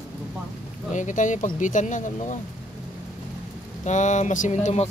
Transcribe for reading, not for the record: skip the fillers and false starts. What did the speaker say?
Ay, kita niyo pagbitan na, ano ka. Ta masiminto.